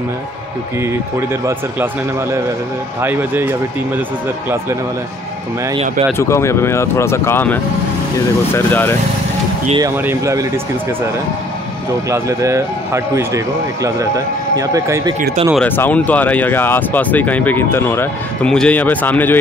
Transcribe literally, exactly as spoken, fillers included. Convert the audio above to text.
है, क्योंकि थोड़ी देर बाद सर क्लास लेने वाले हैं। वैसे ढाई बजे या फिर तीन बजे से सर क्लास लेने वाले हैं। तो मैं यहाँ पे आ चुका हूँ, यहाँ पे मेरा थोड़ा सा काम है। ये देखो सर जा रहे हैं, ये हमारे एम्प्लॉयबिलिटी स्किल्स के सर हैं जो क्लास लेते हैं हर ट्यूसडे को एक क्लास रहता है। यहाँ पे कहीं पे कीर्तन हो रहा है, साउंड तो आ रहा है यहाँ के आसपास से ही कहीं पे कीर्तन हो रहा है। तो मुझे यहाँ पे सामने जो।